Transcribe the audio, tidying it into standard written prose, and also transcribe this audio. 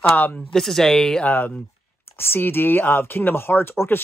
This is a CD of Kingdom Hearts